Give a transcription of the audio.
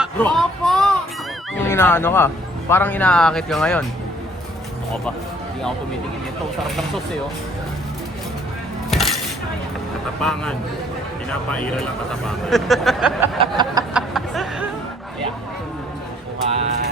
Bro. Opo! Yung inaano ka, parang inaakit ka ngayon. Ako ba? Hindi ako tumitingin. Ito, sarap ng sauce eh, oh. Katapangan. Pinapairal ang katapangan. Yeah.